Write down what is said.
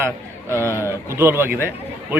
ಕುತೂಹಲವಾಗಿದೆ.